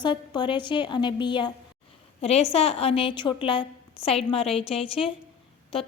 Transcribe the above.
જ ભરે છે અને બિયા, રેસા અને છોટલા સાઈડમાં રહી જાય છે. તો.